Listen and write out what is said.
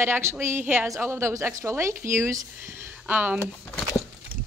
It actually has all of those extra lake views.